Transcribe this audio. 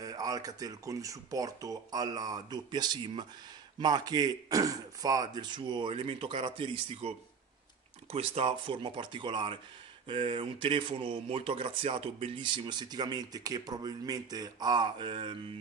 Alcatel con il supporto alla doppia SIM, ma che fa del suo elemento caratteristico questa forma particolare. Un telefono molto aggraziato, bellissimo esteticamente, che probabilmente ha